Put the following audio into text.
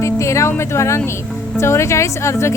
13 उमेदवारांनी 44 अर्ज.